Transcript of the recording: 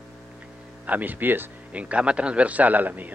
A mis pies, en cama transversal a la mía,